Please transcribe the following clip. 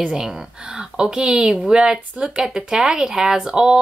Okay, let's look at the tag. It has all